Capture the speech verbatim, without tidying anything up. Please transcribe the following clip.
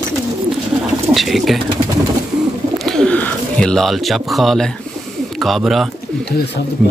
ठीक है। ये लाल चप खाल है, काबरा।